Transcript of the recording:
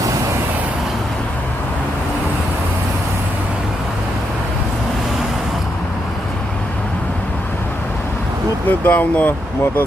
Тут недавно.